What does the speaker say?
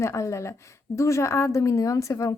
Allele. Duże A dominujące.